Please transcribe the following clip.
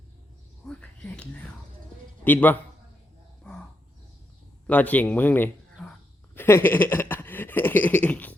โอ้ย เสร็จแล้ว ติดบ่ บ่ รอดเข่งมึงนี่ รอด.